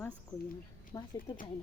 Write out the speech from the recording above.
মাছ কই আমার? মাছ তো খাই না।